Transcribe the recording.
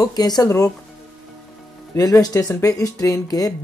तो castle rock railway station पे इस ट्रेन के।